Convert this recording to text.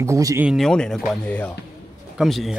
牛是因为牛年的关系哦，敢是因为？